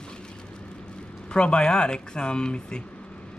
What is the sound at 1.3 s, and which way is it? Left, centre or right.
Speech, left.